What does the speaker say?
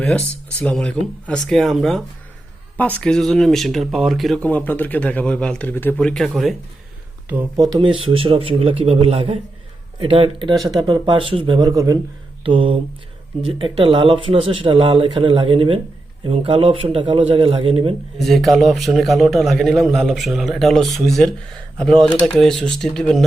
আসসালামু আলাইকুম। আজকে আমরা 5 কেজি ওজনের মেশিনটার পাওয়ার কীরকম আপনাদেরকে দেখাবো এই বালতির ভিতরে পরীক্ষা করে। তো প্রথমে সুইচের অপশনগুলো কীভাবে লাগায়, এটার সাথে আপনার পার সুইচ ব্যবহার করবেন। তো যে একটা লাল অপশন আছে সেটা লাল এখানে লাগিয়ে নেবেন এবং কালো অপশনটা কালো জায়গায় লাগিয়ে নেবেন। যে কালো অপশনে কালোটা লাগিয়ে নিলাম, লাল অপশনে লাল। এটা হলো সুইচের, আপনারা অযথা কেউ এই সুইচটি দিবেন না।